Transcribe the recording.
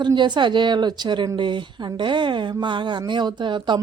చేసి అజయ్ వాళ్ళు వచ్చారండి. అంటే మా అన్నయ్య అవుతా తమ్ముడు.